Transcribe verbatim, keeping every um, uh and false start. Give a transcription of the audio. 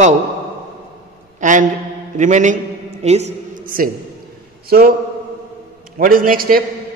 And remaining is same. So what is next step?